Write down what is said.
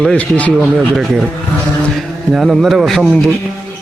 SPC homeo agro care. ഞാൻ 1.5 വർഷം മുമ്പ്